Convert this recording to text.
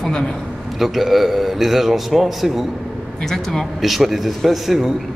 Font d'amer. Donc les agencements, c'est vous. Exactement. Les choix des espèces, c'est vous.